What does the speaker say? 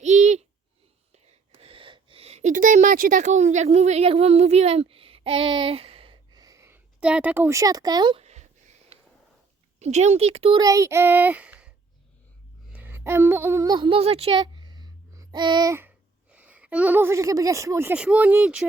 I tutaj macie taką, jak wam mówiłem, taką siatkę, dzięki której możecie sobie zasłonić.